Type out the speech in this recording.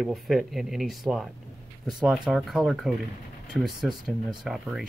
They will fit in any slot. The slots are color-coded to assist in this operation.